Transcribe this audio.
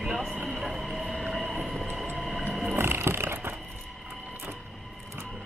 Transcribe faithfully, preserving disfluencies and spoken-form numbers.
Glas.